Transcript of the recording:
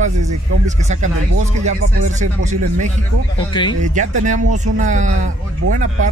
Desde combis que sacan del bosque, ya va a poder ser posible en México. Ya tenemos una buena parte.